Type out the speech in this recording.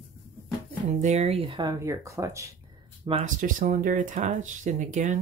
And there you have your clutch master cylinder attached. And again,